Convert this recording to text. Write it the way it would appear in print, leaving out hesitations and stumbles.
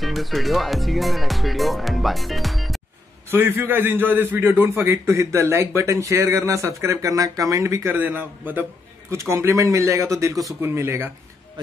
This video. I'll see you in the next video and bye. So if you guys enjoy this video, don't forget to hit the like button, share करना, subscribe करना, comment भी कर देना, मतलब कुछ complement मिल जाएगा तो दिल को सुकून मिलेगा।